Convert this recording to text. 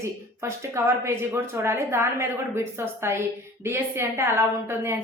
First cover page కూడా చూడాలి, దాని మీద కూడా బిట్స్ వస్తాయి. డిఎస్సి అంటే అలా ఉంటుంది అని.